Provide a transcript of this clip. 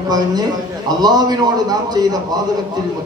പറഞ്ഞ് അള്ളാഹുവിനോട് നാം ചെയ്ത പാതകത്തിൽ.